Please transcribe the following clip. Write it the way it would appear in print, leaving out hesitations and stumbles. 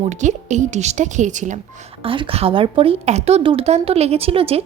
মুরগির এই ডিশটা খেয়েছিলাম। আর খাওয়ার পরেই এত দুর্দান্ত লেগেছিল যে।